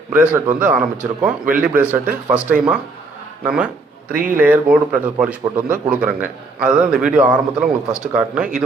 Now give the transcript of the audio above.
Bracelet வந்து ஆரம்பிச்சிருக்கோம். வெள்ளி பிரேஸ்லெட்டு ஃபஸ்ட் டைமாக நம்ம 3 layer gold plated polish போட்டு வந்து கொடுக்குறோங்க. அதுதான் இந்த வீடியோ ஆரம்பத்தில் உங்களுக்கு ஃபஸ்ட்டு காட்டினேன். இது.